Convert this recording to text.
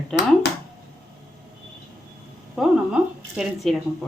இப்போது நம்ம பெருஞ்சீரகம்.